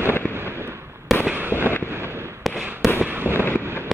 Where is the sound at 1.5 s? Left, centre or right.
Left.